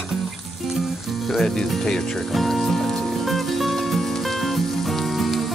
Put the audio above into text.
Go ahead and do the potato trick on that side too.